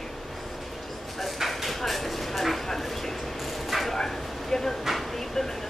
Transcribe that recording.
Just a ton, ton, ton of shoes. So I'm gonna leave them in the